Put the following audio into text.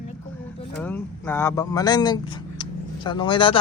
Naaba manen. Sano ngay data?